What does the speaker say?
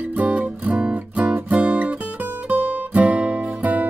(no speech)